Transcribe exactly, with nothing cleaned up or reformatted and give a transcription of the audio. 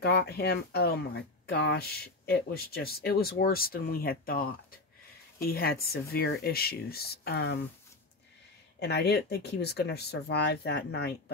Got him, oh my gosh, it was just, it was worse than we had thought. He had severe issues. Um, and I didn't think he was gonna survive that night.